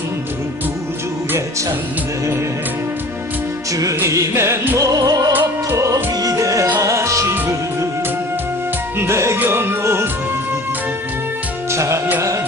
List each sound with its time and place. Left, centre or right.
4.0 s music: right
4.3 s music: right
4.8 s music: right
5.3 s music: right
6.2 s music: right
9.0 s music: right
9.4 s music: right
11.7 s music: right